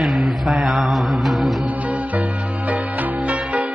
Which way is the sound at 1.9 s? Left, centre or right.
Right.